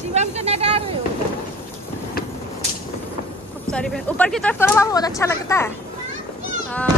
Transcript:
शिवम के ना डाल रहे हो। खूब सारी ऊपर की तरफ करो बाबू, बहुत अच्छा लगता है। हाँ।